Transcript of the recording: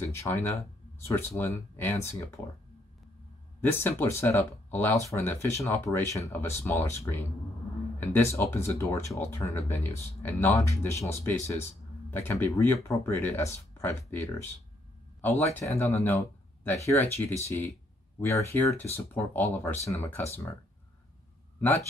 In China, Switzerland, and Singapore. This simpler setup allows for an efficient operation of a smaller screen, and this opens the door to alternative venues and non-traditional spaces that can be reappropriated as private theaters. I would like to end on a note that here at GDC, we are here to support all of our cinema customers, not